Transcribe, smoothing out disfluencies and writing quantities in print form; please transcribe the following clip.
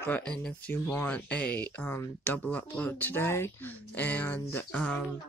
Button if you want a double upload today, and.